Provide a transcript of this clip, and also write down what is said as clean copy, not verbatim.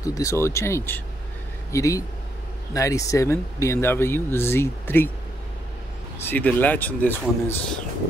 Do this oil change. GD 97 BMW Z3. See, the latch on this one is